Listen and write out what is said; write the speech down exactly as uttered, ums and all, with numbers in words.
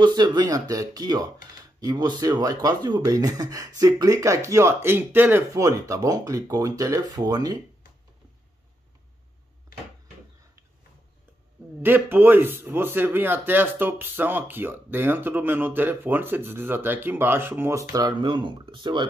Você vem até aqui, ó, e você vai, quase derrubei, né? Você clica aqui, ó, em telefone, tá bom? Clicou em telefone. Depois você vem até esta opção aqui, ó, dentro do menu telefone, você desliza até aqui embaixo, mostrar meu número. Você vai